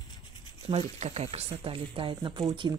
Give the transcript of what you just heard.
Смотрите, какая красота летает на паутинке.